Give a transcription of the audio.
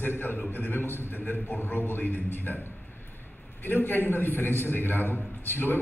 Acerca de lo que debemos entender por robo de identidad. Creo que hay una diferencia de grado. Si lo vemos